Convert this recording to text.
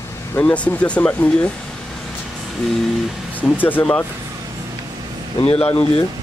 Men nan simityè Senmak nou ye. E simityè Senmak. Men la nou ye.